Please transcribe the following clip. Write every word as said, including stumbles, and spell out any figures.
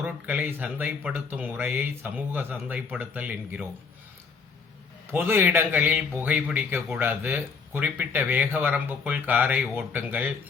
பொருட்களை சந்தைப்படுத்தும் முறையை சமூக சந்தைப்படுத்தல் என்கிறோம். பொது இடங்களில் புகைப்பிடிக்கக்கூடாது. குறிப்பிட்ட வேக வரம்புக்குள் காரை ஓட்டுங்கள்.